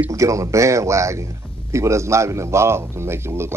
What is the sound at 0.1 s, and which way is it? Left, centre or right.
Speech, right.